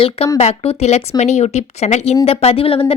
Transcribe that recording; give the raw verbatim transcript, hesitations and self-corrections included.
Welcome back to Thilaksmani YouTube channel. இந்த பதிவில் வந்து.